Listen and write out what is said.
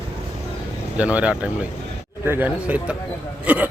జనవరి ఆ టైంలో అంతే కానీ సైజ్ తక్కువ.